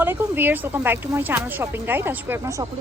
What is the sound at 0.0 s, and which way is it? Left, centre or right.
Speech, centre.